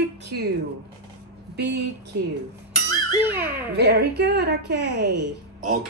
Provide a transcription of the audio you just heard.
Q. Big Q. Yeah. Very good. Okay. Okay.